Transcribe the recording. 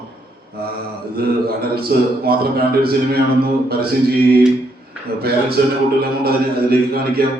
ഇത് അഡൽട്സ് മാത്രം കാണേണ്ട ഒരു സിനിമയാണെന്ന് പരസ്യം ചെയ്യുകയും പേരൻസ് തന്നെ കുട്ടികളെ കൊണ്ട് അതിലേക്ക് കാണിക്കാൻ.